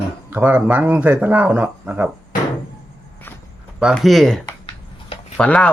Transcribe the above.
เขาพากันมังใส่ตะลาวเนาะนะครับ บางที่ ฝันลาว